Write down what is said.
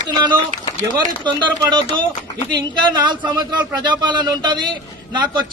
ఎవరు తొందరపడొద్దు. ఇది ఇంకా 4 సంవత్సరాలు ప్రజాపాలన ఉంటది. నాకు.